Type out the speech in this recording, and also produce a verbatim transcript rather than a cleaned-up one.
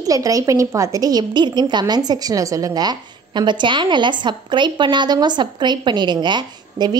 வீட்டில் ட்ரை பண்ணி பார்த்துட்டு எப்படி இருக்குன்னு கமெண்ட் செக்ஷனில் சொல்லுங்கள். நம்ம சேனலை சப்ஸ்கிரைப் பண்ணாதவங்க சப்ஸ்கிரைப் பண்ணிவிடுங்க. இந்த.